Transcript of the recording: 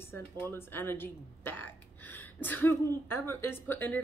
Send all this energy back to whomever is putting it.